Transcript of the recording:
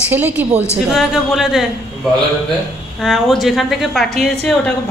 ছেলে কি বলছে? জিকুদাকে বলে দে। ভালো খেতে। হ্যাঁ, ও যেখান থেকে পাঠিয়েছে ওটা।